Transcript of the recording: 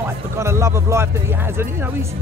Life, the kind of love of life that he has, and you know, he's